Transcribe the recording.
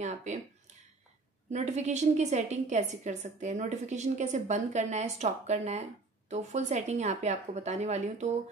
यहाँ पे नोटिफिकेशन की सेटिंग कैसे कर सकते हैं, नोटिफिकेशन कैसे बंद करना है, स्टॉप करना है, तो फुल सेटिंग यहाँ पे आपको बताने वाली हूँ। तो